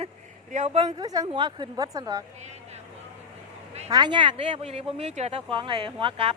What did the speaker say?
เดี๋ยวเบิ่งคือสังหัวขึ้นเบิดซั่นดอก หายากเด้บ่อีหลีบ่มีเจอแต่ของไอ้หัวกลับ